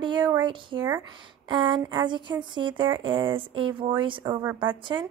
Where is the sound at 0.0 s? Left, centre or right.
Centre.